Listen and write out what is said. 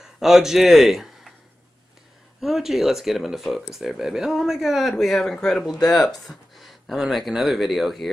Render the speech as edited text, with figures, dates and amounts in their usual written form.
Oh, gee. Oh, gee, let's get him into focus there, baby. Oh, my God, we have incredible depth. I'm going to make another video here.